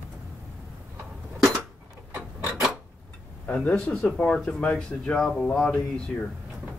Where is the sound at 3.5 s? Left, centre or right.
Centre.